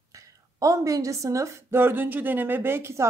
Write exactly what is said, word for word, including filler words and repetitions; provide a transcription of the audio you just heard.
on birinci sınıf dördüncü deneme B kitap.